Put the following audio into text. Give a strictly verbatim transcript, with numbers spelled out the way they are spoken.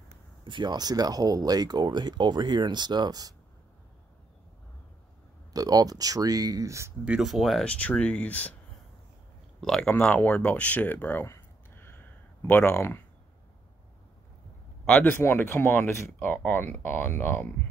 If y'all see that whole lake over, over here and stuff. The, all the trees, beautiful ass trees. Like, I'm not worried about shit, bro. But, um, I just wanted to come on this, uh, on, on, um,